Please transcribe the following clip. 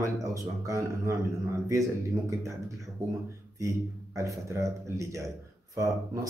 أو سواء كان أنواع من أنواع الفيز اللي ممكن تحدد الحكومة في الفترات اللي جاية. فنص.